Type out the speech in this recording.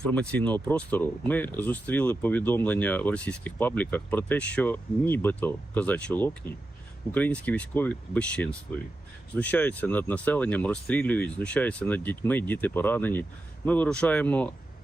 Інформаційного простору ми зустріли повідомлення в російських пабліках про те, що нібито в Козачій Локні українські військові безчинствують, знущаються над населенням, розстрілюють, знущаються над дітьми, діти поранені. Ми вирушаємо.